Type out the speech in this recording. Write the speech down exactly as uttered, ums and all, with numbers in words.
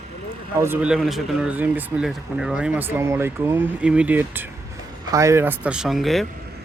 আউযুবিল্লাহি মিনাশ শাইতানির রাজিম, বিসমিল্লাহির রহমানির রহিম। আসসালামু আলাইকুম। ইমিডিয়েট হাইওয়ে রাস্তার সঙ্গে।